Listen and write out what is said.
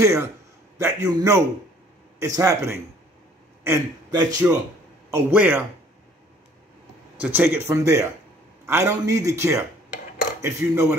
Care that you know it's happening and that you're aware to take it from there. I don't need to care if you know it.